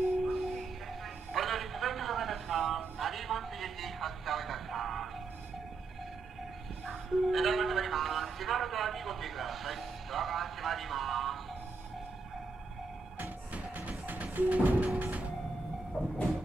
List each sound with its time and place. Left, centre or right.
0.2 s music: centre
1.3 s a sound: centre
6.9 s music: centre
13.5 s music: right
15.0 s sliding door: right
16.0 s vehicle: centre